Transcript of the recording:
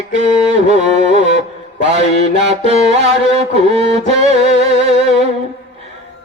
কেহ পাই না তো আর খুঁজে।